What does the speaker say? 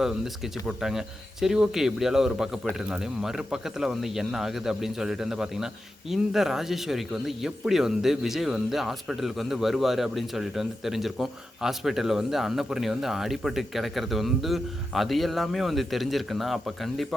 வந்து ஸ்கெட்ச் போட்டாங்க. சரி ஓகே, இப்படியெல்லாம் ஒரு பக்கம் போயிட்டு இருந்தாலும் மறு பக்கத்தில் வந்து என்ன ஆகுது அப்படின்னு சொல்லிட்டு வந்து பார்த்தீங்கன்னா, இந்த ராஜேஸ்வரிக்கு வந்து எப்படி வந்து விஜய் வந்து ஹாஸ்பிட்டலுக்கு வந்து வருவார் அப்படின்னு சொல்லிட்டு வந்து தெரிஞ்சிருக்கும். ஹாஸ்பிட்டலில் வந்து அன்னபூர்ணி வந்து அடிபட்டு கிடக்கிறது வந்து அது எல்லாமே வந்து தெரிஞ்சிருக்குன்னா அப்போ கண்டிப்பாக.